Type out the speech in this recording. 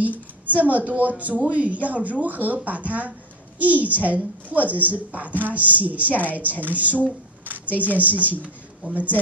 这么多族语要如何把它译成，或者是把它写下来成书这件事情，我们真。